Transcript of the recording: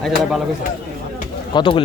আচ্ছা, ভালো কইছে। কত?